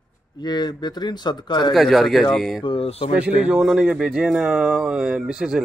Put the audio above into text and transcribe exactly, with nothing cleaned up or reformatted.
ये बेहतरीन सदका है, सदका जारिया जी। स्पेशली जो उन्होंने ये भेजे हैं ना मिसेज।